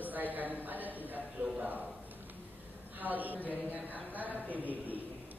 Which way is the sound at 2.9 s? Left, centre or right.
Right.